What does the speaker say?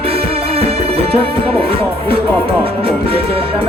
เดี๋ยวเชิญครับผมพี่น้องผู้รอบนอกครับผมเดี๋ยวเชิญด้าน